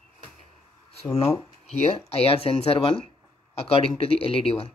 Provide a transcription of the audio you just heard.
So now here IR sensor 1 according to the LED 1.